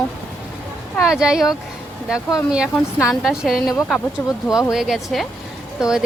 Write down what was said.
হ্যাঁ, যাই হোক, দেখো আমি এখন স্নানটা সেরে নেব, কাপড় চোপড় ধোয়া হয়ে গেছে। তো।